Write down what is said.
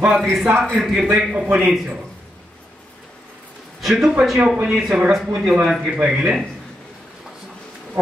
Va adresa întrebări oponenților. Și după ce oponenții răspunde la întrebările,